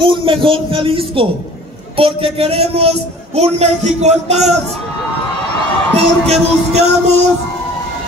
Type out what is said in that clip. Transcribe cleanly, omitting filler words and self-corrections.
Un mejor Jalisco, porque queremos un México en paz, porque buscamos.